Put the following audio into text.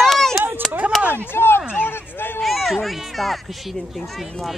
Come on, come on. Jordan stopped because she didn't think she was allowed.